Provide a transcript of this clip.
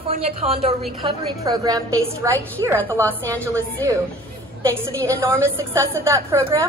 California Condor Recovery Program based right here at the Los Angeles Zoo. Thanks to the enormous success of that program,